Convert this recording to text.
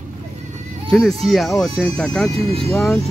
Train si a ɛwɔ center counting weeks 1.